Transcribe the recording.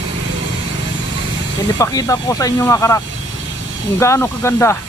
Inipakita ko sa inyo mga karak kung gaano kaganda.